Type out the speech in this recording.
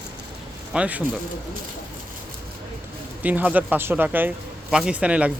অনেক সুন্দর। 3500 টাকায় পাকিস্তানি।